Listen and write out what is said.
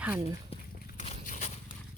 ทัน